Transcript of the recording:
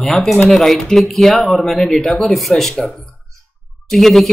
यहाँ पे मैंने राइट क्लिक किया और मैंने डेटा को रिफ्रेश कर दिया, तो ये देखिए।